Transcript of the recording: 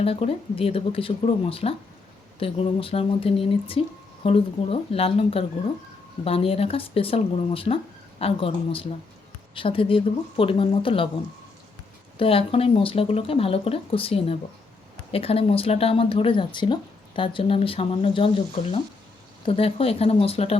করে দিয়ে দেবো কিছু গুঁড়ো মশলা। তো এই গুঁড়ো মশলার মধ্যে নিয়ে নিচ্ছি হলুদ গুঁড়ো, লাল লঙ্কার গুঁড়ো, বানিয়ে রাখা স্পেশাল গুঁড়ো মশলা আর গরম মশলা। সাথে দিয়ে দেবো পরিমাণ মতো লবণ। তো এখন এই মশলাগুলোকে ভালো করে কষিয়ে নেব। এখানে মশলাটা আমার ধরে যাচ্ছিল, তার জন্য আমি সামান্য জল যোগ করলাম। তো দেখো এখানে মশলাটা।